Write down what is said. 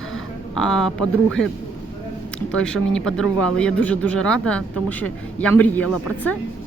А по-друге, той, що мені подарували, я дуже-дуже рада, тому що я мріяла про це.